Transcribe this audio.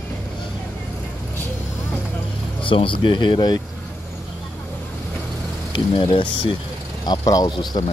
São os guerreiros aí que merecem aplausos também.